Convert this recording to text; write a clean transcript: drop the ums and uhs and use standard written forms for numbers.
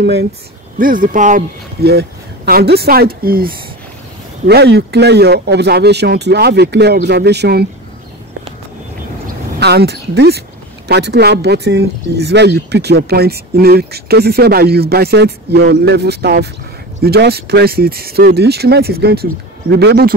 This is the power here, and this side is where you clear your observation to have a clear observation, and this particular button is where you pick your points. In a cases whereby you've bisect your level staff, you just press it, so the instrument is going to you'll be able to.